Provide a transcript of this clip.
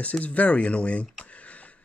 It's very annoying.